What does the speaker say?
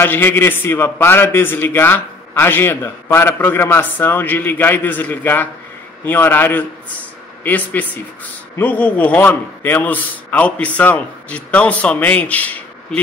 Regressiva para desligar, agenda para programação de ligar e desligar em horários específicos. No Google Home temos a opção de tão somente